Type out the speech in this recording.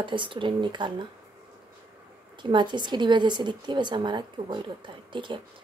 है स्टूडेंट निकालना कि माचिस की डिबिया जैसे दिखती है वैसा हमारा क्यूबॉइड होता है, ठीक है।